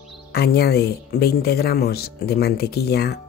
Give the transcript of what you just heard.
Añade 20 gramos de mantequilla.